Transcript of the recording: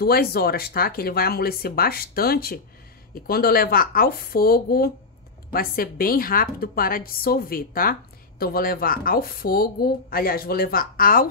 2 horas, tá? Que ele vai amolecer bastante. E quando eu levar ao fogo, vai ser bem rápido para dissolver, tá? Então, vou levar ao fogo, aliás, vou levar ao